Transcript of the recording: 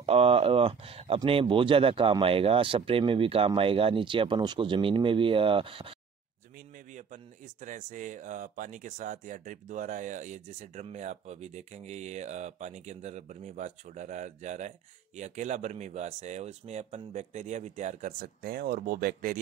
अपने बहुत ज़्यादा काम आएगा, स्प्रे में भी काम आएगा। नीचे अपन उसको ज़मीन में भी अपन इस तरह से पानी के साथ या ड्रिप द्वारा या ये जैसे ड्रम में आप अभी देखेंगे ये पानी के अंदर बर्मीवाश छोड़ा जा रहा है। ये अकेला बर्मीवाश है, उसमें अपन बैक्टीरिया भी तैयार कर सकते हैं और वो बैक्टीरिया।